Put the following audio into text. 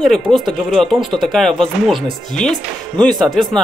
Просто говорю о том, что такая возможность есть. Ну и, соответственно,